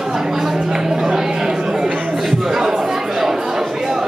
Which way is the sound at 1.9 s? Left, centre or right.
Right.